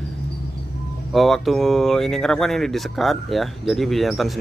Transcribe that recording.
Oh, waktu ini ngerem kan ini disekat ya, jadi jantan.